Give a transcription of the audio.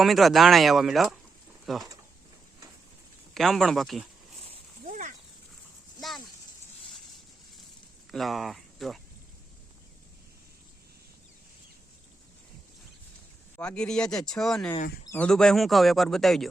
મિત્રો, દાણા આવવા માંડ્યા તો કેમ પણ બાકી. લા જો, વાગી રહ્યા છે 6 ને હદુભાઈ શું ખાવ એકવાર બતાવી દો.